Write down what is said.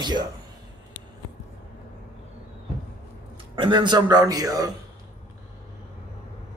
Here. And then some down here.